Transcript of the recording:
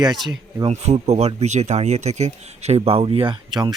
আছে এবং ফুট ওভারব্রিজে দাঁড়িয়ে থেকে সেই বাউরিয়া জংশন।